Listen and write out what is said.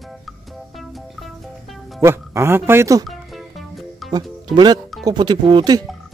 Wah, apa itu? Wah, coba lihat, kok putih-putih?